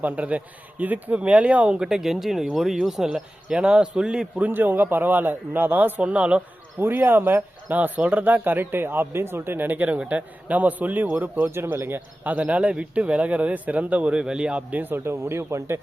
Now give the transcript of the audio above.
பண்ணுறது? இதுக்கு மேலேயும் அவங்ககிட்ட கெஞ்சி ஒரு யூஸும் இல்லை. ஏன்னா சொல்லி புரிஞ்சவங்க பரவாயில்ல, என்னதான் சொன்னாலும் புரியாமல் நான் சொல்கிறதா கரெக்டு அப்படின்னு சொல்லிட்டு நினைக்கிறவங்ககிட்ட நம்ம சொல்லி ஒரு பிரயோஜனம் இல்லைங்க. அதனால் விட்டு விலகிறது சிறந்த ஒரு வழி அப்படின்னு சொல்லிட்டு முடிவு பண்ணிட்டு.